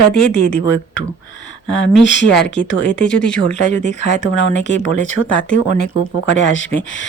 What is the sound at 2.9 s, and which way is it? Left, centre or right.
Speech, centre.